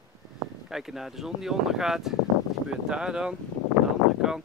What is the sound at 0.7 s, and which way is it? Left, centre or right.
Speech, centre.